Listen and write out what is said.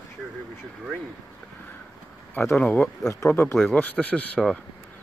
Sure who we should ring. I don't know what, they're probably lost. This is.